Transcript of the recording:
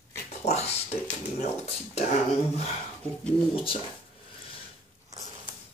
Plastic melted down water.